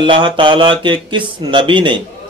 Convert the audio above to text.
अल्लाह ताला के किस नबी ने